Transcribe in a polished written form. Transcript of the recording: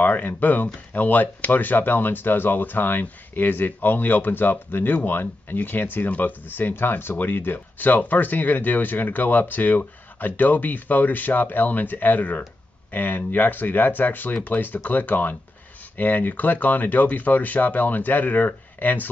And boom. And what Photoshop Elements does all the time is it only opens up the new one and you can't see them both at the same time. So what do you do? So first thing you're going to do is you're going to go up to Adobe Photoshop Elements Editor. And that's actually a place to click on. And you click on Adobe Photoshop Elements Editor and